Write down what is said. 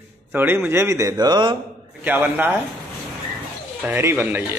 थोड़ी मुझे भी दे दो। क्या बन रहा है? तहरी बन रही है।